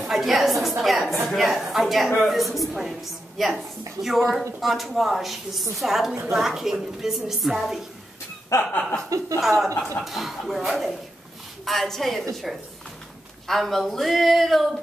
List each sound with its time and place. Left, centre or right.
0.0 s a woman's voice: centre
8.5 s chuckle: left
9.4 s a woman's voice: centre
13.5 s a woman's voice: centre